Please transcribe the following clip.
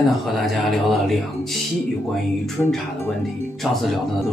呢，和大家聊了两期有关于春茶的问题。上次聊的呢都。